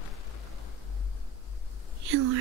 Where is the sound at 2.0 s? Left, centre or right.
Right.